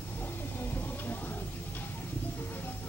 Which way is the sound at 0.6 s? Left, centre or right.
Left.